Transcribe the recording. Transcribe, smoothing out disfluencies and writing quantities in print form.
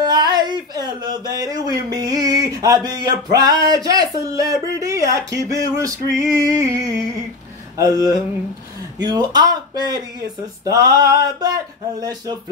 Life elevated with me. I be your project celebrity. I keep it real street. I love you already is a star, but unless you're